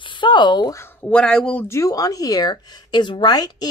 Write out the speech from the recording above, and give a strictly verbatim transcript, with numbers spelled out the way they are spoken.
So what I will do on here is right